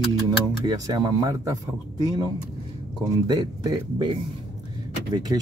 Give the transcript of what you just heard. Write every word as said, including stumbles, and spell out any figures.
Ella se llama Marta Faustino con D T B Vacation.